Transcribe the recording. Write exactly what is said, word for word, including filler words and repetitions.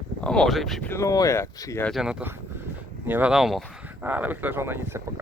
A może i przypilnuje, jak przyjedzie, no to nie wiadomo. Ale myślę, że ona nic nie pokaże.